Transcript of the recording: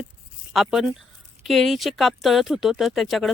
आपण केळीचे काप तळत होतो तर त्याच्याकडे.